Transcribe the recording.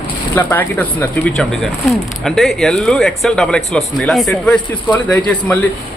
ఇట్లా ప్యాకెట్ వస్తుంది, అది చూపించాం డిజైన్. అంటే L, XL, double XL వస్తుంది. ఇలా సెట్ వైస్ తీసుకోవాలి. దయచేసి మళ్ళీ.